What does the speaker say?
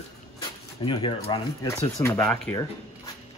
And you'll hear it running. It sits in the back here.